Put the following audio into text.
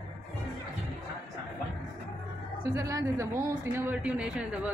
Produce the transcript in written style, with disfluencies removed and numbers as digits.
Switzerland is the most innovative nation in the world.